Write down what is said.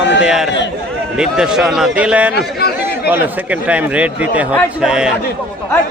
দেওয়ার নির্দেশনা দিলেন, ফলে second time red দিতে হচ্ছে।